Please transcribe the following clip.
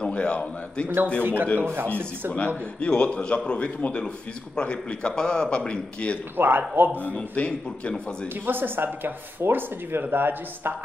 Tão real, né? Tem que ter o Não fica modelo tão real, você precisa do físico, né? modelo. E outra, já aproveita o modelo físico para replicar para brinquedo. Claro, óbvio. Né? Não tem por que não fazer isso. Que você sabe que a força de verdade está